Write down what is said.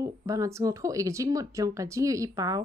Ba ngan sngewthuh ïa ka jingmut jong ka jingïohi paw.